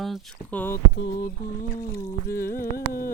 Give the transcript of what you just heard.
আজ কত দূরে।